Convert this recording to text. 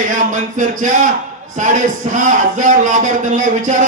या मंचरच्या 6,500 लाभार्थ्यांना विचारा.